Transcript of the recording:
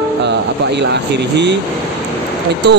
Apa ila akhirihi. Itu.